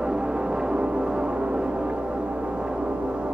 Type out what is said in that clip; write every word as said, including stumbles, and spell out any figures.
(no speech)